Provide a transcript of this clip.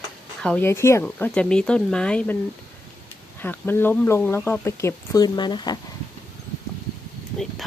เขายายเที่ยงก็จะมีต้นไม้มัน หักมันล้มลงแล้วก็ไปเก็บฟืนมานะคะ นี่